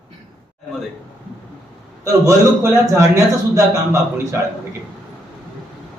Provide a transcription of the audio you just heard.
मध्ये तर वर्गखोल्या झाडण्याचं सुद्धा काम बापूंनी शाळेमध्ये केलं.